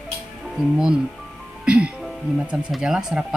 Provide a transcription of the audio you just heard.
Timun. Ini macam sajalah sarapan.